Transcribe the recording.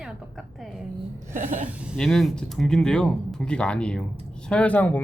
똑같아. 얘는 제 동기인데요. 동기가 아니에요. 서열상 보면.